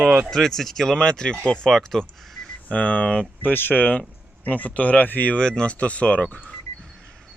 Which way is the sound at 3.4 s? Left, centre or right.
Left.